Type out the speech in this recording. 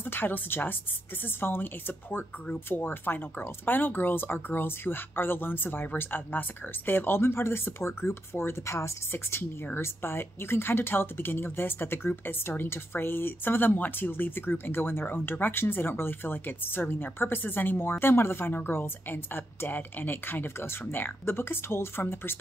As the title suggests, this is following a support group for final girls. Final girls are girls who are the lone survivors of massacres. They have all been part of the support group for the past 16 years, but you can kind of tell at the beginning of this that the group is starting to fray. Some of them want to leave the group and go in their own directions. They don't really feel like it's serving their purposes anymore. Then one of the final girls ends up dead, and it kind of goes from there. The book is told from the perspective